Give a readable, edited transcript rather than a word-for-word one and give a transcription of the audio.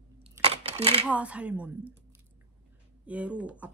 도화 살몬. 얘로.